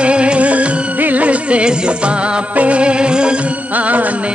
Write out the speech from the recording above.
दिल से जुबां पे आने।